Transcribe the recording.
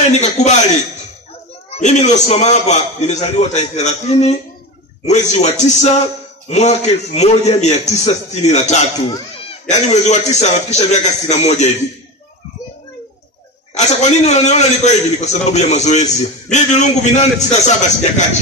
Nikakubali. Mimi niliosimama hapa nimezaliwa tarehe 30 mwezi wa 9 mwaka 1963. Yaani mwezi wa 9 nafikisha miaka 61 hivi. Sasa kwa nini unaniona niko hivi? Ni kwa sababu ya mazoezi. Mimi vilungu 8 6 7 sijakaa.